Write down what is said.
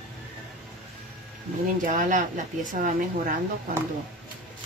Miren, ya la pieza va mejorando cuando